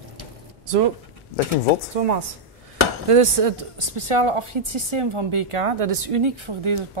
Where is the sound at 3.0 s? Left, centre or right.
Right.